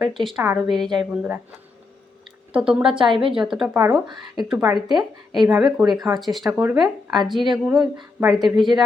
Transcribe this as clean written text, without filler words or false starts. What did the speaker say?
টেস্টটা আরও বেড়ে যায় বন্ধুরা। তো তোমরা চাইবে যতটা পারো একটু বাড়িতে এইভাবে করে খাওয়ার চেষ্টা করবে। আর জিরে গুঁড়ো বাড়িতে ভেজে।